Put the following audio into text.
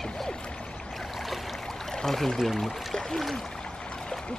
Ħamsin.